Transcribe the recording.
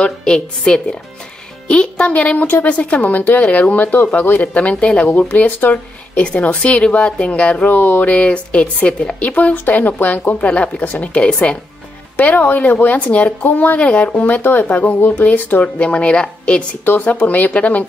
Etcétera. Y también hay muchas veces que al momento de agregar un método de pago directamente desde la Google Play Store, este no sirva, tenga errores, etcétera. Y pues ustedes no puedan comprar las aplicaciones que desean. Pero hoy les voy a enseñar cómo agregar un método de pago en Google Play Store de manera exitosa por medio claramente